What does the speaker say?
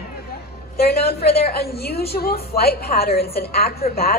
They're known for their unusual flight patterns and acrobatic.